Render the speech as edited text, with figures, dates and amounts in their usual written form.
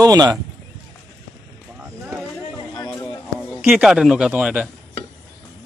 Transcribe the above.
না কি কাঠের নৌকা তোমার এটা?